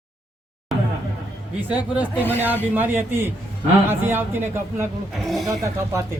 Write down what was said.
20એક વર્ષથી મને આ બીમારી હતી. ખાંસી આવતી ને કફના નીકળતા કફ આવતી.